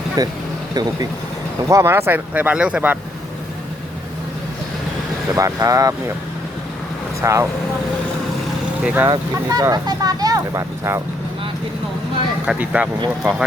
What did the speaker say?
หมูปิ้งหลวงพ่อมาแล้วใส่บาตรเร็วใส่บาตร ใส่บาตรครับนี่ครับ เช้า โอเคครับคลิปนี้ก็ ใส่บาตรเร็ว ใส่บาตรเช้า ใครติดตามผมก็ขอให้